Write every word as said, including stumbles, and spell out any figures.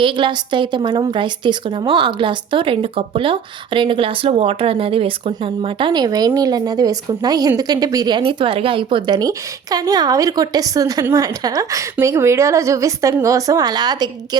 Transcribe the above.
ఏ గ్లాస్తో అయితే మనం రైస్ తీసుకున్నామో ఆ గ్లాస్తో రెండు కప్పుల రెండు గ్లాసుల వాటర్ అనేది వేసుకుంటున్నాను అనమాట. నేను వేడి నీళ్ళు అనేది వేసుకుంటున్నా, ఎందుకంటే బిర్యానీ త్వరగా అయిపోద్దని. కానీ ఆవిరి కొట్టేస్తుంది అనమాట. మీకు వీడియోలో చూపిస్తాను కోసం అలా దగ్గర.